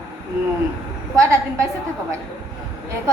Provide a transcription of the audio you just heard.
কয়টা দিন বাইসে থাকো ভাই।